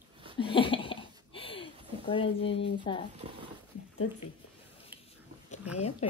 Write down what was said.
そこら中にさ、納豆ついて。着替えよ、これ。